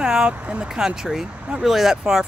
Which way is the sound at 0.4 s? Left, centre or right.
Right.